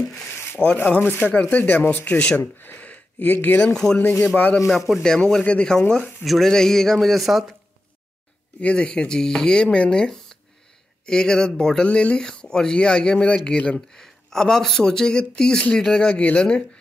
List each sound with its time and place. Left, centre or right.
0.1 s rub: centre
0.8 s speech: left
3.6 s a man's voice: centre
8.5 s speech: centre